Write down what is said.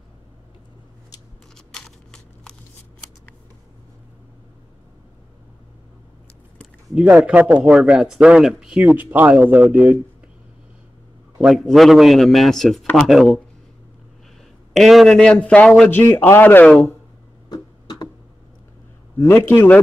You got a couple Horvats. They're in a huge pile, though, dude. Like, literally in a massive pile. And an anthology auto. Nicky.